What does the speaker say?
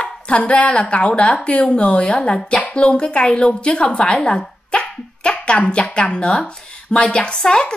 Thành ra là cậu đã kêu người á, là chặt luôn cái cây luôn, chứ không phải là cắt cành chặt cành nữa, mà chặt sát.